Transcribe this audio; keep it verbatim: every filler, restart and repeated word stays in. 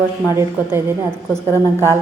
ಮಾಡಿ ಇಟ್ಕೊತಾ ಇದ್ದೀನಿ. ಅದಕ್ಕೋಸ್ಕರ ನಾನು ಕಾಲು.